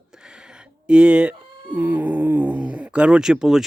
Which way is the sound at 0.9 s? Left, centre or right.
Right.